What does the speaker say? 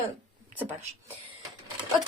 Це перше.